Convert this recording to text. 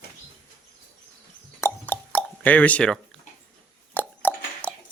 હે વિશેરો.